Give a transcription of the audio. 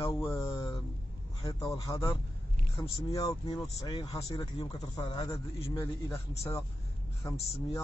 الحيطة والحذر. 592 حصيلة اليوم كترفع العدد الإجمالي إلى 500.